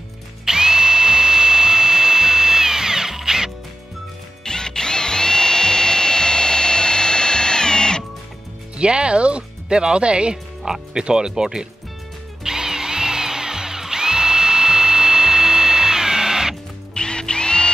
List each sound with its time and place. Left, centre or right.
0.5 s drill: centre
4.5 s drill: centre
8.7 s speech: right
10.3 s speech: centre
12.4 s music: centre
16.9 s drill: left